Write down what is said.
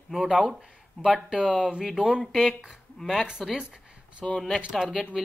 no doubt, but we don't take max risk. So next target will